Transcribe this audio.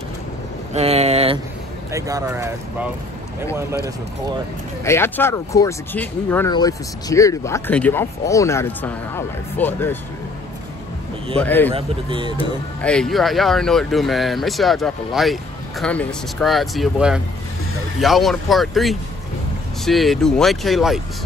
Man. They got our ass, bro. They wouldn't let us record. Hey, I tried to record security. We running away from security, but I couldn't get my phone out of time. I was like, fuck that shit. But yeah, man, wrap up the vid, though. Hey, y'all already know what to do, man. Make sure I drop a like, comment, and subscribe to your boy. Y'all want a part 3? Shit, do 1K likes.